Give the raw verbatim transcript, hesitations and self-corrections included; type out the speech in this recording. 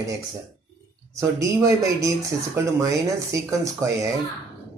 X. So dy by dx is equal to minus secant square.